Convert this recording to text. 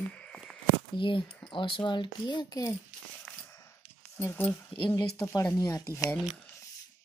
ये ओसवाल्ड की है कि मेरे को इंग्लिश तो पढ़नी आती है नहीं।